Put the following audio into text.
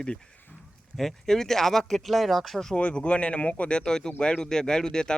હે, એવી રીતે આવા કેટલાય રાક્ષસો હોય, ભગવાન એને મોકો દેતો હોય, તું ગાયડું દે, ગાયડું દે.